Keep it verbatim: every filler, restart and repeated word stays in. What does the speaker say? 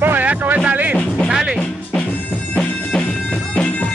Ya acabó de salir, sale.